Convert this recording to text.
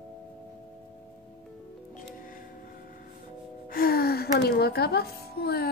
Let me look up a